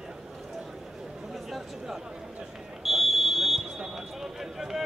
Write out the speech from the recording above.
To nie starczy brak.